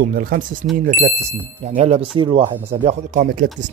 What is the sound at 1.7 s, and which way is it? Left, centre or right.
Speech, centre.